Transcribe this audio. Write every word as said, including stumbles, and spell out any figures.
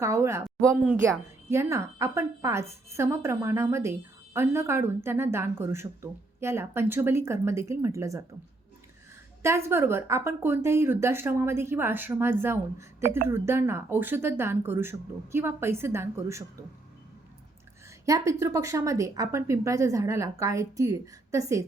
कावळा व मुंग्या यांना आपण पाच समप्रमाणामध्ये अन्न काढून त्यांना दान करू शकतो. याला पंचबली कर्म देखील म्हटलं जातं. त्याचबरोबर आपण कोणत्याही वृद्धाश्रमामध्ये किंवा आश्रमात जाऊन तेथील वृद्धांना औषधं दान करू शकतो किंवा पैसे दान करू शकतो. ह्या पितृपक्षामध्ये आपण पिंपळाच्या झाडाला काळे तीळ तसेच.